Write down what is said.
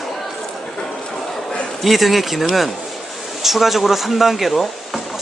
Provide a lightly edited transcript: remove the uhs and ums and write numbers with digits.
이 등의 기능은 추가적으로 3단계로.